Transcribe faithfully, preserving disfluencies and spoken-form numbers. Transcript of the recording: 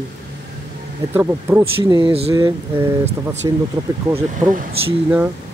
È troppo pro-cinese, eh, sta facendo troppe cose pro-Cina.